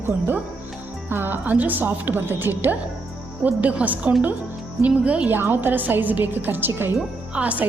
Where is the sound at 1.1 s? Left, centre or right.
Right.